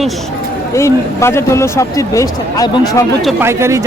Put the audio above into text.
এই বাজারটা হলো সবচেয়ে বেস্ট এবং সর্বোচ্চ পাইকারি।